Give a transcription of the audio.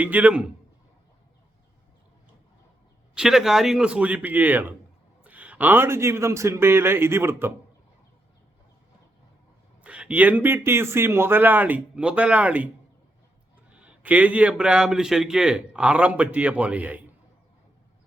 എങ്കിലും ചില കാര്യങ്ങൾ സൂചിപ്പിക്കുകയാണ്. ആടുജീവിതം സിനിമയിലെ ഇതിവൃത്തം. NBTC മുതലാളി KG എബ്രഹാമിന് ശരിക്ക് അറം പറ്റിയ പോലെയായി.